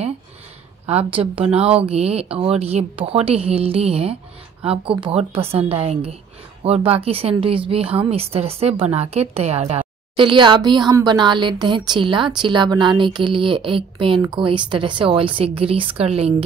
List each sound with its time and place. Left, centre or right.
0.8 s a woman's voice: right